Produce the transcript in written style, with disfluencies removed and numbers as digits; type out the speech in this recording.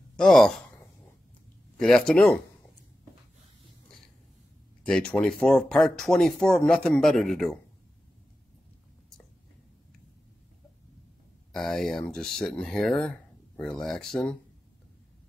Oh, good afternoon. Day 24 of part 24 of Nothing Better to Do. I am just sitting here, relaxing.